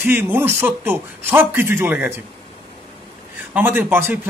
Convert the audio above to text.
মনুষ্যত্ব সব কিছু চলে গেছে। আমাদের পাশের।